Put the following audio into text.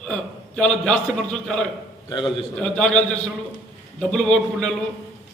చాలా జాస్తి మనుషులు, చాలా త్యాగాలు చేసిన వాళ్ళు, డబ్బులు పోగొట్టుకునే వాళ్ళు.